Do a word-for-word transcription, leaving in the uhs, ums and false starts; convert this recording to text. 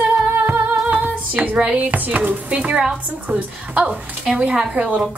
Ta-da! She's ready to figure out some clues. Oh, and we have her little